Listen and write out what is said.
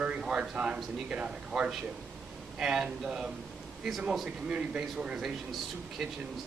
Very hard times and economic hardship. And these are mostly community-based organizations, soup kitchens.